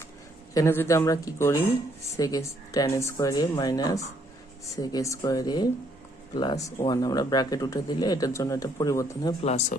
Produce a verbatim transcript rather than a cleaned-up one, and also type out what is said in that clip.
এখানে যদি আমরা কি করি, sec tan square A minus sec square A plus one, আমরা ব্র্যাকেট উঠে দিলে এটার জন্য এটা পরিবর্তন হয়ে প্লাস হবে।